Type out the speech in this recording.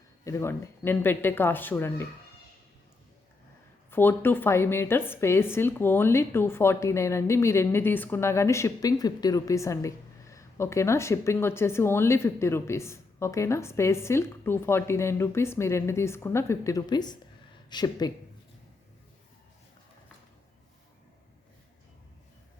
ఇదిగోండి, నేను పెట్టే కాస్ట్ చూడండి. 4 to 5 meters space silk only 249 అండి. మీరు ఎన్ని తీసుకున్నా కానీ షిప్పింగ్ 50 రూపీస్ అండి. ఓకేనా? షిప్పింగ్ వచ్చేసి ఓన్లీ 50 రూపీస్. ఓకేనా? Space silk 249 rupees. మీరు ఎన్ని తీసుకున్నా 50 రూపీస్ షిప్పింగ్.